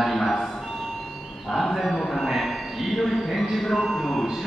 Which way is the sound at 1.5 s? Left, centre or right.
Centre.